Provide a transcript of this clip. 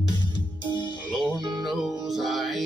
Lord knows I ain't.